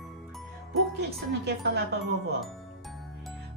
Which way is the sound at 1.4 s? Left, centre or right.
Right.